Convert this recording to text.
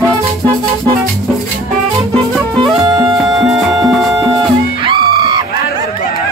(no speech)